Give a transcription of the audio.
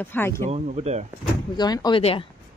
Of hiking. We're going over there. We're going over there.